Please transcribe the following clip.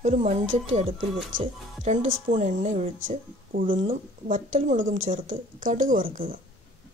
ഒരു മൺചട്ടി അടുപ്പിൽ വെച്ച് 2 സ്പൂൺ എണ്ണയൊഴിച്ച് ഉഴുന്നും വറ്റൽമുളകും ചേർത്ത് കടുക് വറുക്കുക.